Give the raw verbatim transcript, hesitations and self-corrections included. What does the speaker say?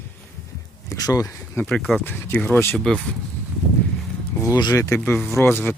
Якщо, наприклад, ті гроші би вложити би в розвиток.